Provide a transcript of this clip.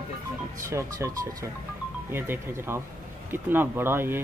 अच्छा, ये देखें जनाब कितना बड़ा ये।